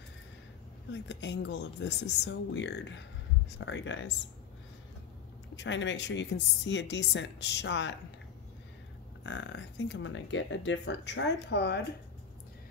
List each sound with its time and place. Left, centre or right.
0.9 s speech: left
5.6 s speech: left
9.2 s speech: left